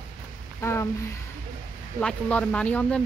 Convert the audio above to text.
like a lot of money on them.